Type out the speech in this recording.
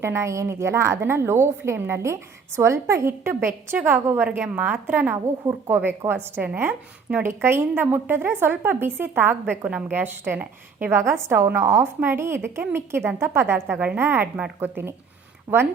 ಹಿಟ್ಟನ್ನು ಏನಿದೆಯಲ್ಲ ಅದನ್ನು ಲೋ ಫ್ಲೇಮ್ನಲ್ಲಿ ಸ್ವಲ್ಪ ಹಿಟ್ಟು ಬೆಚ್ಚಗಾಗೋವರೆಗೆ ಮಾತ್ರ ನಾವು ಹುರ್ಕೋಬೇಕು ಅಷ್ಟೇ. ನೋಡಿ, ಕೈಯಿಂದ ಮುಟ್ಟಿದ್ರೆ ಸ್ವಲ್ಪ ಬಿಸಿ ತಾಗಬೇಕು ನಮಗೆ ಅಷ್ಟೇ. ಇವಾಗ ಸ್ಟವ್ನ ಆಫ್ ಮಾಡಿ ಇದಕ್ಕೆ ಮಿಕ್ಕಿದಂಥ ಪದಾರ್ಥಗಳನ್ನ ಆ್ಯಡ್ ಮಾಡ್ಕೋತೀನಿ. ಒಂದು.